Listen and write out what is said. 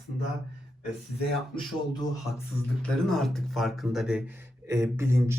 Aslında size yapmış olduğu haksızlıkların artık farkında ve bilincinde.